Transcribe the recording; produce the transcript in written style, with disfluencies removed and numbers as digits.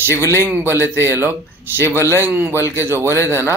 शिवलिंग बोले थे ये लोग, शिवलिंग बोल के जो बोले थे ना।